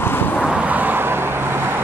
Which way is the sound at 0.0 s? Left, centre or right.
Left.